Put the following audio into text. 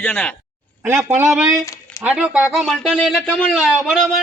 જણા. અલ્યા પલાભાઈ, આ તો કાકો મળતો નહીં એટલે તમને લાવ્યો, બરોબર?